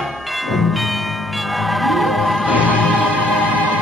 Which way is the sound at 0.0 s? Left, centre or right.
Centre.